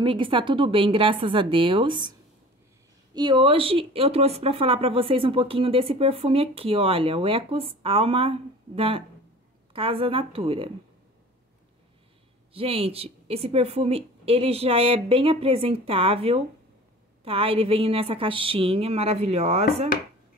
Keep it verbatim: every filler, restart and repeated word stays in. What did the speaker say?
Comigo está tudo bem, graças a Deus. E hoje eu trouxe pra falar pra vocês um pouquinho desse perfume aqui, olha, o Ekos Alma da Casa Natura. Gente, esse perfume, ele já é bem apresentável, tá? Ele vem nessa caixinha maravilhosa.